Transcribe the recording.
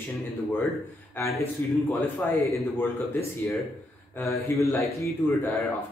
In the world, and if Sweden qualify in the World Cup this year, he will likely to retire after.